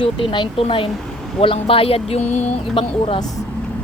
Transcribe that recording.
Duty 9 to 9. Walang bayad yung ibang oras.